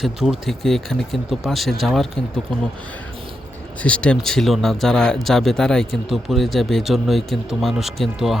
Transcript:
দূর থেকে এখানে কিন্তু পাশে যাওয়ার কিন্তু কোনো সিস্টেম ছিল না, যারা যাবে তারাই কিন্তু পড়ে যাবে। এজন্যই কিন্তু মানুষ কিন্তু।